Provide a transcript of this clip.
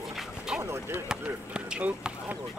I don't know if this is good for real. Who? I don't know.